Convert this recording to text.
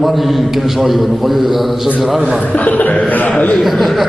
Domani, che ne so io, non voglio esagerare, ma...